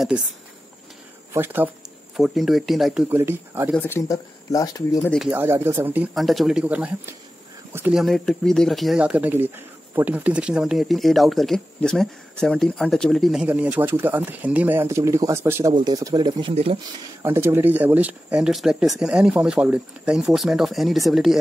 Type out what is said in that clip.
35। First था 14 to 18 right to equality, article 16 तक last video में देख लिया। आज आर्टिकल 17 अनटचेबिलिटी को करना है। उसके लिए हमने ट्रिक भी देख रखी है याद करने के लिए, 14 15 16 17 18 8 आउट करके, जिसमें 17 अनटचेबिलिटी नहीं करनी है, छुआछूत का अंत। हिंदी में अनटचेबिलिटी को अस्पृश्यता बोलते हैं। सबसे पहले डेफिनेशन देख लें। Untouchability is abolished and its practice in any form is forbidden. The enforcement of any disability।